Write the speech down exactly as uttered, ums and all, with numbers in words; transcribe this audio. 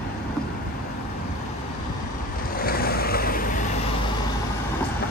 (no speech)